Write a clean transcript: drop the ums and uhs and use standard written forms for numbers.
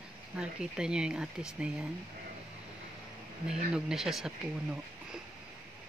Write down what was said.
Nakikita niyo yung atis na yan. Nahinog na siya sa puno.